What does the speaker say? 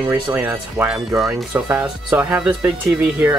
Recently, and that's why I'm growing so fast. So I have this big TV here.